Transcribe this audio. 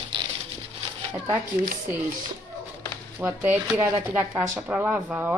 Aí tá aqui os 6. Vou até tirar daqui da caixa pra lavar, ó.